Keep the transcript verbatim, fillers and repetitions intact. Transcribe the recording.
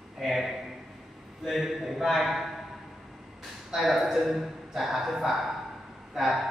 And lên đánh vai, tay đặt chân trái, à, chân phải, đạp.